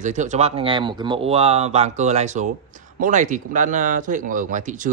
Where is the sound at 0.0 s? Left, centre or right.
Centre.